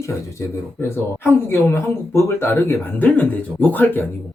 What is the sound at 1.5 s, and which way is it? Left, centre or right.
Speech, left.